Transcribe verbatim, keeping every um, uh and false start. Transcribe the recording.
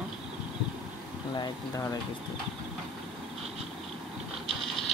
Like Dhara Krishna.